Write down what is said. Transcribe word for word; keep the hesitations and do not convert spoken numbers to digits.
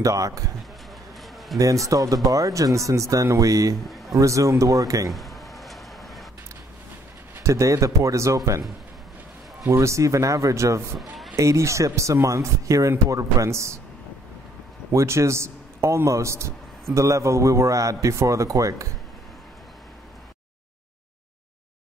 Dock. They installed the barge, and since then we resumed working. Today the port is open. We receive an average of eighty ships a month here in Port-au-Prince, which is almost the level we were at before the quake.